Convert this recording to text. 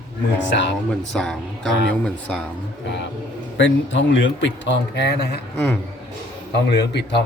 13,000 13,000 9 นิ้ว13,000 ครับเป็นทองเหลืองปิดทองแท้นะฮะ อืม ทองเหลืองปิดทอง